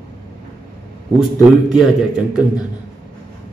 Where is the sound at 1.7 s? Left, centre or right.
Centre.